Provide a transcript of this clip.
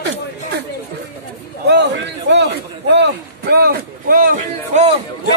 Wow.